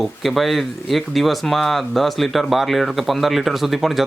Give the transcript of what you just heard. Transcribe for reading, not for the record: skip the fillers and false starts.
કે ભાઈ એક દિવસમાં 10 લીટર, 12 લીટર કે 15 લીટર સુધી પણ.